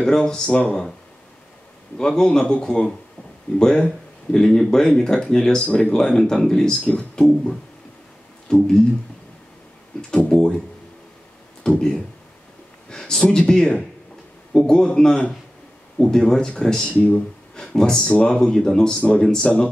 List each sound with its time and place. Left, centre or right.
0.0 s speech: centre
2.0 s speech: centre
6.8 s speech: left
7.2 s speech: centre
10.1 s speech: centre
11.6 s speech: centre
12.9 s speech: centre